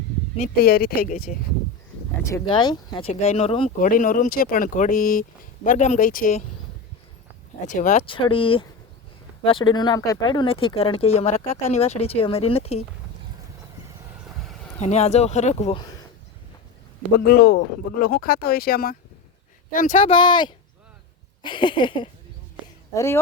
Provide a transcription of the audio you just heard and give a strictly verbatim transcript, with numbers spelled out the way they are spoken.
ની તૈયારી થઈ ગઈ છે. આ છે ગાય, આ છે ગાયનો રૂમ, ઘોડીનો રૂમ છે, પણ ઘોડી બરગામ ગઈ છે. આ છે વાછડી. વાછડીનું નામ કાંઈ પાડ્યું નથી, કારણ કે એ અમારા કાકાની વાછડી છે, અમારી નથી. અને આ જો હરગવો, બગલો. બગલો શું ખાતો હોય છે આમાં? કેમ છે ભાઈ? હરી.